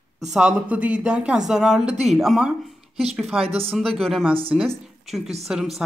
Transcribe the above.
Sağlıklı değil derken zararlı değil ama hiçbir faydasını da göremezsiniz. Çünkü sarımsak